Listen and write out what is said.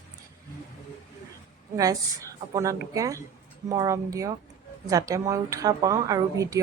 Guys, আপোনালোকে মৰম দিয়ক যাতে মই উৎসাহ পাওঁ আৰু ভিডিঅ'।